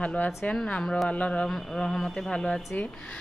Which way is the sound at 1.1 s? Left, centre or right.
Left.